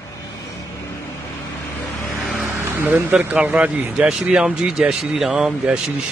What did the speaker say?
नरिंदर कालरा जी, जय श्री राम जी, जय श्री राम, जय श्री।